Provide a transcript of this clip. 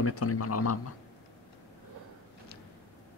Mettono in mano alla mamma.